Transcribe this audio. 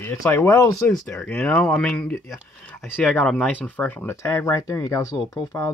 It's like, what else is there, you know? I mean, I see I got them nice and fresh on the tag right there. You got this little profile.